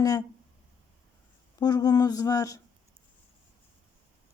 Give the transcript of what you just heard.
Burgumuz var.